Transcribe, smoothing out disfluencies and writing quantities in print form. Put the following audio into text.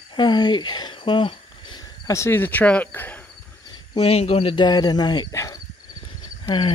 Alright, well, I see the truck. We ain't going to die tonight. Alright.